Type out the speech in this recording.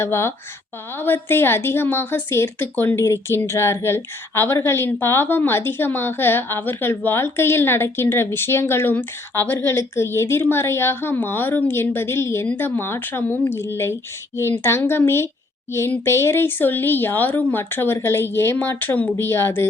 பாவத்தை அதிகமாக சேர்த்து கொண்டிருக்கின்றார்கள். அவர்களின் பாவம் அதிகமாக அவர்கள் வாழ்க்கையில் நடக்கின்ற விஷயங்களும் அவர்களுக்கு எதிர்மறையாக மாறும் என்பதில் எந்த மாற்றமும் இல்லை. என் தங்கமே, என் பெயரை சொல்லி யாரும் மற்றவர்களை ஏமாற்ற முடியாது.